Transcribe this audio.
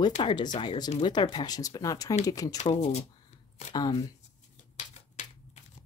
With our desires and with our passions, but not trying to control.